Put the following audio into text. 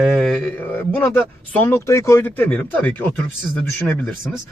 Buna da son noktayı koyduk demeyelim. Tabii ki oturup siz de düşünebilirsiniz.